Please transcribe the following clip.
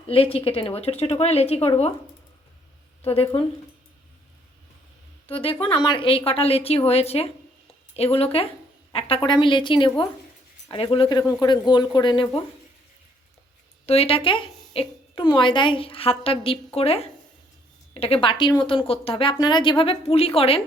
লেচি কেটে নেব, ছোটো ছোটো করে লেচি করব। তো দেখুন আমার এই কটা লেচি হয়েছে। এগুলোকে একটা করে আমি লেচি নেব আর এগুলোকে এরকম করে গোল করে নেব। তো এটাকে একটু ময়দায় হাতটা ডিপ করে এটাকে বাটির মতন করতে হবে। আপনারা যেভাবে পুলি করেন।